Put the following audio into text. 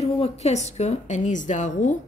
هو qu'est-ce que أنيس داغو.